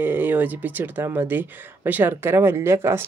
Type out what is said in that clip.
യോജിപ്പിച്ചെടുത്താൽ മതി. അപ്പോൾ ശർക്കര വലിയ